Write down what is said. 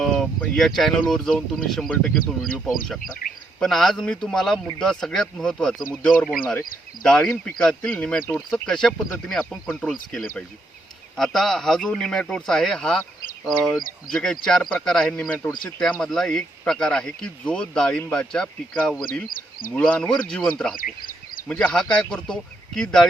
या चॅनलवर जाऊन तुम्ही 100% तो व्हिडिओ पाहू शकता. पण आज मी तुम्हाला मुद्दा, सगळ्यात महत्त्वाचं मुद्द्यावर बोलणार आहे, डाळिंब पिकातील निमॅटोडचं कशा पद्धतीने आपण कंट्रोल्स केले पाहिजे. आता हा जो निमॅटोड्स आहे, हा जे काही चार प्रकार आहेत निमॅटोडचे, त्यामधला एक प्रकार आहे की जो डाळिंबाच्या पिकावरील मुळांवर जिवंत राहतो. म्हणजे हा काय करतो की डाळिंब